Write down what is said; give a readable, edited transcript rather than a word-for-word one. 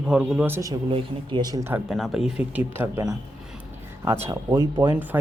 ভরগুলো আছে সেগুলো এখানে ক্রিয়াশীল থাকবে না বা ইফেক্টিভ থাকবে না। আচ্ছা, ওই 0.5।